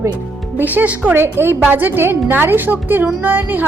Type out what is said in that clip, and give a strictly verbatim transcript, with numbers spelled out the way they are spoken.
বিশেষ করে এই বাজেটে নারী শক্তির উন্নয়নই।